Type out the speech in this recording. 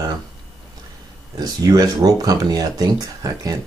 It's U.S. Rope Company, I think. I can't